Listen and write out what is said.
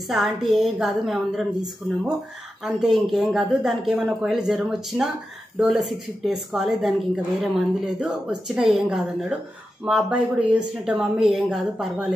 Aunty ఏం కాదు, మేమందరం తీసుకున్నాము అంతే, ఇంకేం కాదు. దానికి ఏమైనా ఒకవేళ జ్వరం వచ్చినా డోలో 650 వేసుకోవాలి, దానికి ఇంకా వేరే మందు లేదు, వచ్చినా ఏం కాదన్నాడు. మా అబ్బాయి కూడా చూసినట్టే మమ్మీ ఏం కాదు పర్వాలేదు.